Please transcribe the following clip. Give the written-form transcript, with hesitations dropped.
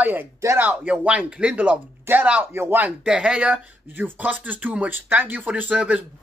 Get out, you wank. Lindelof, get out, you wank. De Gea, you've cost us too much. Thank you for the service.